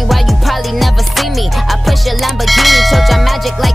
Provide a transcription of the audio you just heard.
Why you probably never see me. I push a Lamborghini, choke your magic like.